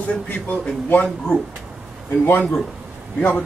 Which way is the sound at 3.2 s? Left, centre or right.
Left.